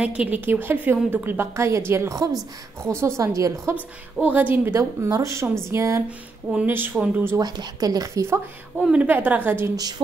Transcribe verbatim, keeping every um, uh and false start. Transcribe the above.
اللي كيوحل فيهم دوك البقايا ديال الخبز، خصوصا ديال الخبز. وغادي نبداو نرشو مزيان ونشفو، ندوزو واحد الحكة اللي خفيفة، ومن بعد راه غادي نشفو.